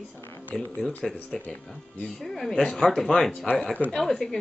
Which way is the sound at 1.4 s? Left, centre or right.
Left.